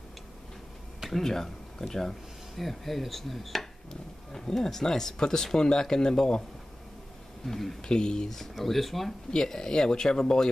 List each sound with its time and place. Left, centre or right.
1.1 s speech: centre
7.4 s speech: centre
7.9 s speech: centre
9.3 s speech: centre